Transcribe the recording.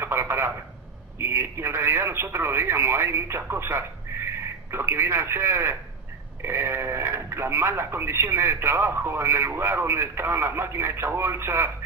Para parar. Y en realidad nosotros lo veíamos, hay muchas cosas, lo que viene a ser las malas condiciones de trabajo en el lugar donde estaban las máquinas de bolsas.